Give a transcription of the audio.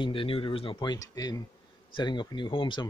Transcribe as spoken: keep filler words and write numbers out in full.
They knew there was no point in setting up a new home somewhere.